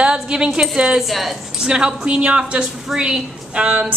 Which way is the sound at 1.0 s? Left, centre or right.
Centre.